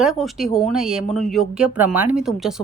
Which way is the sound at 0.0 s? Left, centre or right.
Centre.